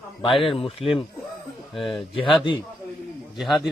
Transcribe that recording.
বাইরের মুসলিম জেহাদি।